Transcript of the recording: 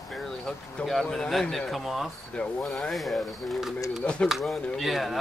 Barely hooked him and got him in a net and it come off. That one I had, if we would have made another run, it Yeah,